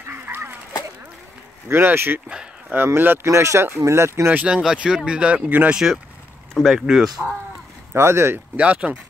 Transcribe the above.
Güneş, millet güneşten kaçıyor. Biz de güneşi bekliyoruz. Hadi yatın.